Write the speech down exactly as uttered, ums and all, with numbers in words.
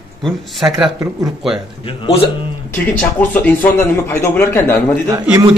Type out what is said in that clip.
Bu sakrab turib urib qo'yadi. O'zi keyin chaqursa insonda nima paydo bo'lar ekanda, nima deydi? Immun.